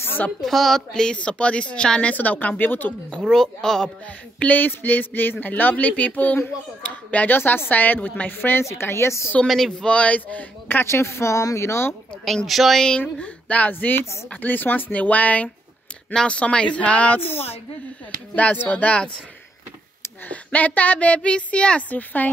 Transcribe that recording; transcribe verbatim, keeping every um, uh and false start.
Support, please support this channel so that we can be able to grow up. Please, please, please, my lovely people. We are just outside with my friends. You can hear so many voices catching form, you know, enjoying. That's it. At least once in a while. Now summer is hot. That's for that. Meta baby, see as you find.